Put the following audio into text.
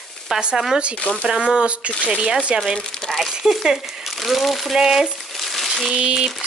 Pasamos y compramos chucherías, ya ven. Ay, Ruffles, chips.